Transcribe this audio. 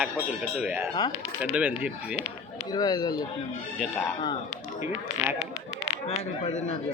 లేకపోతే పెద్దవే? పెద్దవి ఎంత చెప్తుంది? 25,000 చెప్పినాము. జత. ఇవి మేకలు? మేకలు 10.5.